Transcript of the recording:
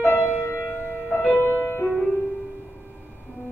(no speech)